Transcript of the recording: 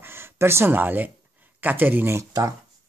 Personale Caterinetta.